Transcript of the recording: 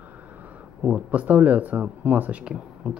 Вот, поставляются масочки вот.